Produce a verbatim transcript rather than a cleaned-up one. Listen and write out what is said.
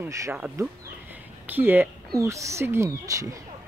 Arranjado, que é o seguinte.